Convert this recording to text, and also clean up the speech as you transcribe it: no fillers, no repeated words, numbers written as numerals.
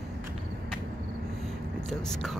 With those cars.